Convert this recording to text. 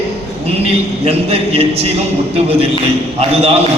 உன்னில் எந்த எச்சிலும் ஒட்டுவதில்லை. அதுதான்.